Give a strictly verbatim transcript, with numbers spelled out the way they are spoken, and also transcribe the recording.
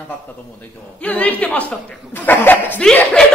なかったと思うんで今日。いや、できてましたって。できて。